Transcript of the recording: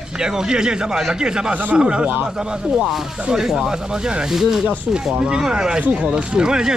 5斤300，6斤300，300，哇，素华，你真的叫素华吗？漱口的漱。